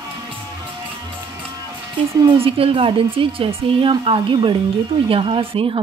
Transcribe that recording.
इस musical garden से जैसे ही हम आगे बढ़ेंगे तो यहाँ से।